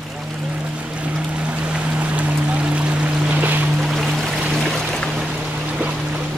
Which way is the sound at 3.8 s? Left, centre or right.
Centre.